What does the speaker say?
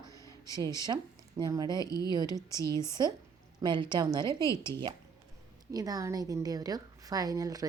ശേഷം നമ്മുടെ ഈ ഒരു ചീസ് മെൽറ്റാവുന്നവരെ വെയിറ്റ് ചെയ്യുക. ഇതാണ് ഇതിന്റെ ഒരു ഫൈനൽ.